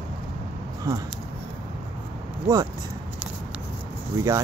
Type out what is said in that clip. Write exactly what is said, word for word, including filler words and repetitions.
Huh. What we got?